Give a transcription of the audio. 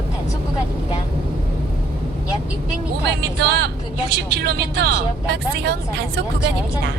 단속 구간입니다. 약 600m 500m 앞 60km. 박스형 단속 구간입니다.